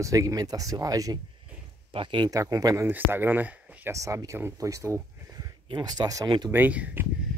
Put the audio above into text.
No segmento da silagem. Para quem está acompanhando no Instagram, né, já sabe que eu não estou em uma situação muito bem.